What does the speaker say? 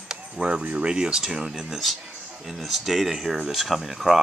wherever your radio's tuned in this data here that's coming across.